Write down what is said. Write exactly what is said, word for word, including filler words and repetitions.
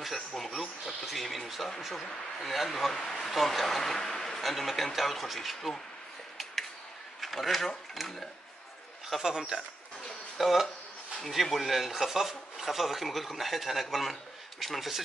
مش نركبوه مقلوب، نثبتوا فيه يمين ويسار ونشوفوا ان عنده ال bouton نتاعو، عنده عنده المكان نتاعو يدخل فيه، شفتوه. ونرجعوا الخفافه نتاعنا. توا نجيبوا الخفافه، الخفافه كما قلت لكم نحيتها أنا قبل ما باش ما نفسدش.